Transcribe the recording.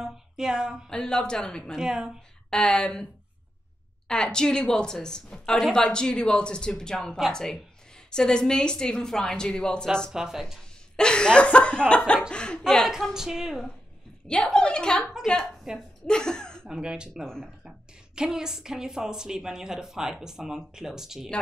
Yeah. I loved Alan Rickman. Yeah. Julie Walters. I would invite Julie Walters to a pyjama party. Yeah. So there's me, Stephen Fry, and Julie Walters. That's perfect. That's perfect. I want to come too. Yeah, well, you can. Okay. Yeah. I'm going to... No. Can you fall asleep when you had a fight with someone close to you?